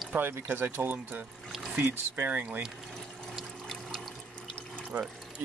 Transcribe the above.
Probably because I told him to feed sparingly. But